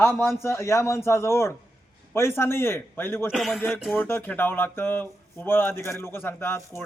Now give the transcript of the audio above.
या माणसाजवळ पैसा नाही आहे. पहिली गोष्ट म्हणजे कोर्ट खेटावं लागतं. उबळ अधिकारी लोक सांगतात कोर्ट.